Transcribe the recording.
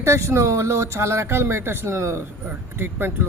మెడిటేషన్లో చాలా రకాల మెడిటేషన్ ట్రీట్మెంట్లు.